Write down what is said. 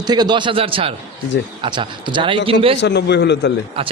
থেকে 10,000 ছাড়। জি। আচ্ছা, তো যারাই কিনবে 95 হলো তাহলে। আচ্ছা।